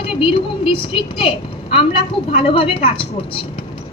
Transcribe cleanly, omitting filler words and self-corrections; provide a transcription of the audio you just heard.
যে বীরভূম ডিস্ট্রিক্টে আমরা খুব ভালোভাবে কাজ করছি।